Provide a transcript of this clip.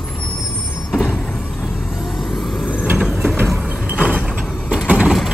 (no speech)